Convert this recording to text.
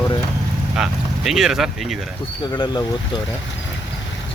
ಹಾಂ, ಹೆಂಗಿದ್ದಾರೆ ಸರ್, ಹೆಂಗಿದ್ದಾರೆ? ಪುಸ್ತಕಗಳೆಲ್ಲ ಓದ್ತವ್ರೆ.